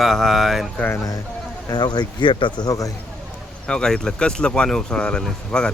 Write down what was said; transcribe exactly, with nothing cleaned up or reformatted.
हाय आणि काय नाही. हो काय गेटाचं, हो काय, हो काय इथलं कसलं पाणी उपसाळायला नाही बघा.